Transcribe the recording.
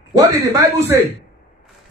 What did the Bible say?